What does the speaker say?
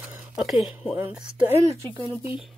Okay, what's the energy gonna be?